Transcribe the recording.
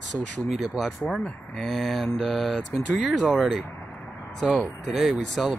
Social media platform, and it's been 2 years already. So today we celebrate.